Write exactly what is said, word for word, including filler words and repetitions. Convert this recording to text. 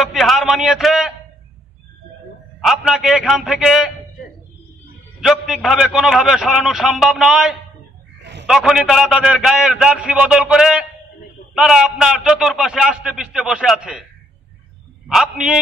শক্তি হার মানিয়েছে, আপনাকে এখান থেকে যৌক্তিকভাবে কোনোভাবে সরানো সম্ভব নয়। তখনই তারা তাদের গায়ের জার্সি বদল করে তারা আপনার চতুর্পাশে আষ্টে পিষ্টে বসে আছে। আপনি।